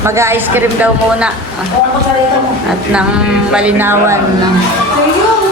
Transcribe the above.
Mag-ice cream daw muna. At nang malinawan.